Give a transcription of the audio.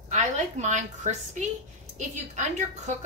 I like mine crispy. If you undercook